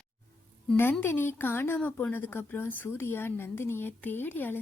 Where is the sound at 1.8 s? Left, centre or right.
Left.